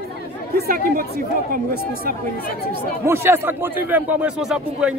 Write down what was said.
Kisa ki motive w kòm responsab pran inisyativ sa? Monchè, sa k motive m kòm responsab pou m pran.